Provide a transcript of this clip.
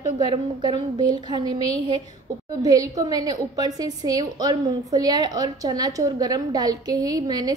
तो गरम गरम भेल खाने में ही है। तो भेल को मैंने ऊपर से सेव और मूंगफलियाँ और चनाचूर गरम डाल के ही मैंने।